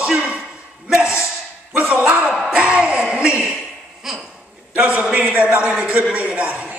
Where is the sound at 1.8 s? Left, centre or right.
Right.